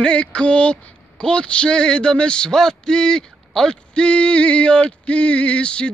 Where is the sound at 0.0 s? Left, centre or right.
Left.